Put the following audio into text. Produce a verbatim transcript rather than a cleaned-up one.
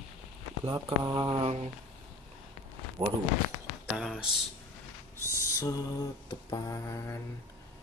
Belakang. Waduh, atas, set, depan.